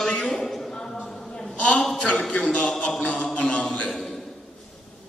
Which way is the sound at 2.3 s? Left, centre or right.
Left.